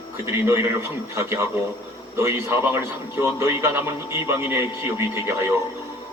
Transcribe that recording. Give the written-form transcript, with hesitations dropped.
그들이 너희를 황폐하게 하고 너희 사방을 삼켜 너희가 남은 이방인의 기업이 되게 하여.